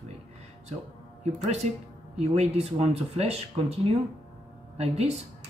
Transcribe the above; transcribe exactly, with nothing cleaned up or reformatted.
Way. So you press it, you wait this one to flash, continue like this.